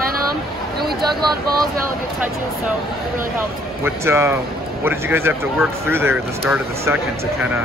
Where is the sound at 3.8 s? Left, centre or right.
Centre.